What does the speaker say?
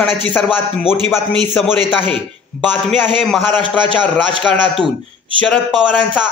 क्षणाची सर्वात मोठी बातमी समोर येत आहे. बातमी आहे महाराष्ट्राच्या राजकारणातून. शरद पवारांचा.